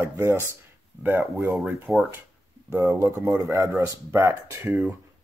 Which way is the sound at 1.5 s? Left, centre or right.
Centre.